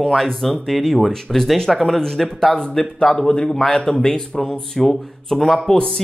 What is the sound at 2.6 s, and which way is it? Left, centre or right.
Speech, centre.